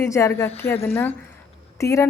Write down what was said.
ಜಾರ್ಗೆ ಹಾಕಿ ಅದನ್ನು ತೀರಾ.